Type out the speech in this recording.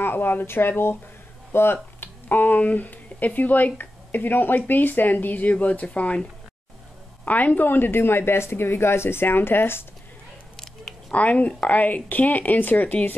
Not a lot of treble, but if you don't like bass, then these earbuds are fine. I'm going to do my best to give you guys a sound test. I can't insert these